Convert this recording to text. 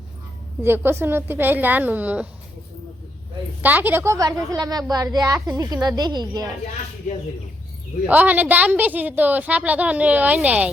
যে কচুনতি পাইলে আনুমু। কাকিরে কবার চাইছিলাম একবার যে আসেনি কিনা দেখি গে। ওখানে দাম বেশি তো, শাপলা তখন হয় নাই।